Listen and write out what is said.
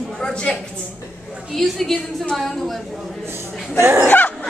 Project. He usually gets into my underwear drawers.